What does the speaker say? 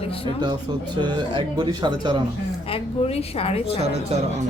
এটা আছে হচ্ছে 1 ভরি 4.5 আনা। 1 ভরি 4.5 4.5 আনা।